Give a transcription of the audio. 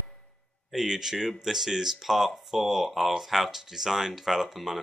Hey YouTube, this is part 4 of how to design, develop and